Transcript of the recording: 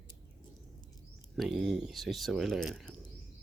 นี่สวยๆเลยนะครับ